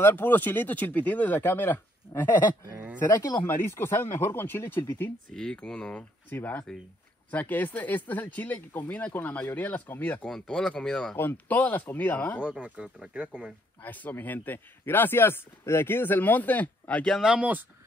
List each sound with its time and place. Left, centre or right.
0.0 s speech: left
5.3 s speech: centre
6.3 s speech: left
10.2 s speech: centre
11.1 s speech: left
12.4 s speech: centre
13.8 s speech: left
17.2 s speech: centre